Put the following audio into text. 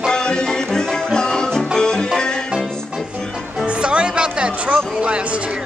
Sorry about that trophy last year.